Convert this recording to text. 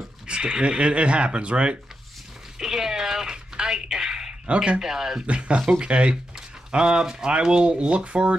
It happens, right? Yeah, Okay. It does. Okay. I will look forward.